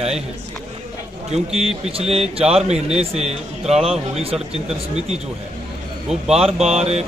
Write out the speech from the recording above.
आए हैं, क्योंकि पिछले 4 महीने से उतराला होली सड़क चिंतन समिति जो है वो बार बार